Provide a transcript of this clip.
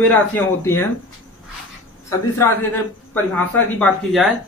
राशियां होती हैं। सदिश राशि अगर परिभाषा की बात की जाए।